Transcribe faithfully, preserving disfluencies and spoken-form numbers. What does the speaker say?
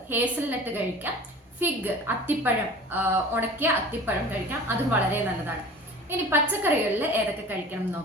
Hazelnut കഴിക്കാം. Fig, അത്തിപ്പഴം, ഉണക്കിയ അത്തിപ്പഴം കഴിക്കാം. അതും വളരെ നല്ലതാണ്. ഇനി പച്ചക്കറികളിൽ ഏതൊക്കെ കഴിക്കണം നോക്കാം.